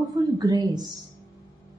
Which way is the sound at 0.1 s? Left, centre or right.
Centre.